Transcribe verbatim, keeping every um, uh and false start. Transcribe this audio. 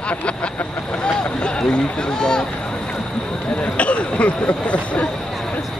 We usually go.